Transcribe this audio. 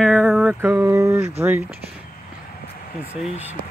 America's great. You can see.